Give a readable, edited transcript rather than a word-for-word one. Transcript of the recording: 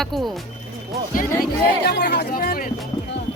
কাকু। আমার হাজব্যান্ড।